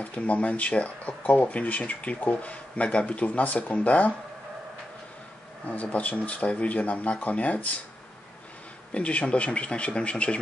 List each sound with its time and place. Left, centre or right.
0.0 s speech: left
5.7 s speech: left
8.9 s speech: left